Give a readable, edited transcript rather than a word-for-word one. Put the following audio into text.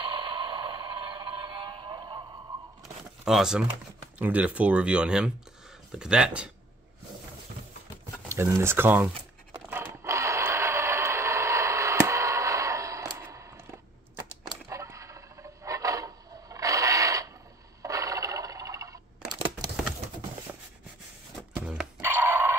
Awesome. We did a full review on him. Look at that. And then this Kong.